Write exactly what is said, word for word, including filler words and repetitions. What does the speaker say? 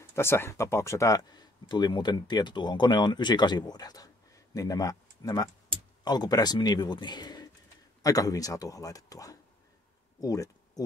Tässä tapauksessa tämä tuli muuten tieto tuohon, kone on yhdeksänkymmentäkahdeksan vuodelta. Niin nämä, nämä alkuperäiset minivivut, niin aika hyvin saa tuohon laitettua uudet.